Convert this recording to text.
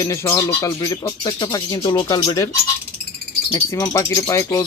সহ লোকাল ব্রিডের প্রত্যেকটা পাখি কিন্তু লোকাল ব্রিডের। ম্যাক্সিমাম পাখির পায়ে ক্লোজ।